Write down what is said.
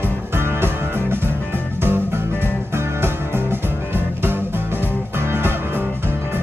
(no speech)